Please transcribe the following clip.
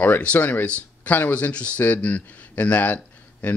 Alrighty, so anyways, kind of was interested in that.